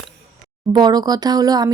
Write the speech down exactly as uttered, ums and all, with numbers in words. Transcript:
বড় কথা হলো আমি।